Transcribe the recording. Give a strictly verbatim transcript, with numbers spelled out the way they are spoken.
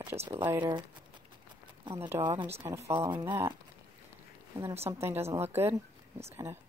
Edges are lighter on the dog. I'm just kind of following that. And then if something doesn't look good, I'm just kind of